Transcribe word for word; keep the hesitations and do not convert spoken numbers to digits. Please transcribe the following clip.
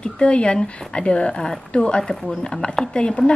Kita yang ada uh, tok ataupun uh, mak kita yang pernah.